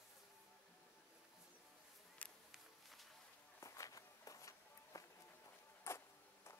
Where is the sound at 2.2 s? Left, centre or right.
Centre.